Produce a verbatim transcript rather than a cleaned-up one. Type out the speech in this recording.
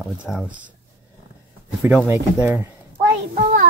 Atwood's house. If we don't make it there, Wait, Baba.